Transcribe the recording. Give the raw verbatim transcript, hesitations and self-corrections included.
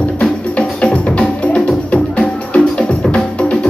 (no speech)